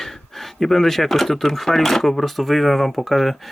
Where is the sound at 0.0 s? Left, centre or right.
Centre.